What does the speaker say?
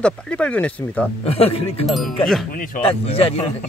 다 빨리 발견했습니다. 그러니까 운이 좋았어요. 딱 이 자리를.